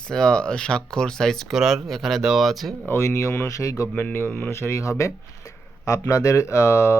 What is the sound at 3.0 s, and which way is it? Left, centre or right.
Speech, left.